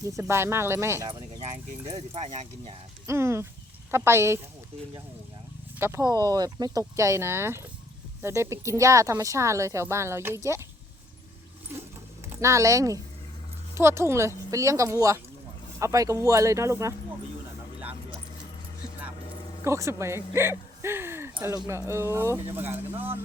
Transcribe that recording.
อยู่สบายมากเลยแม่ ลาวันนี้ก็ยางเก่งเด้อสิพายางกินหญ้า อืม ถ้าไป อย่าหูตื่นอย่าหูหยัง กับพ่อแบบไม่ตกใจนะ เราได้ไปกินหญ้าธรรมชาติเลยแถวบ้านเราเยอะแยะ หน้าแรงนี่ ทั่วทุ่งเลย ไปเลี้ยงกับวัว เอาไปกับวัวเลยเนาะลูกนะ งัวไปอยู่นั่นเอาไปลามด้วยลามไปอยู่ กกสมัยนะลูกเนาะเออ จะประกาศก็นอน